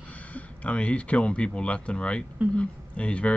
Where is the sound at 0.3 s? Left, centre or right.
Left.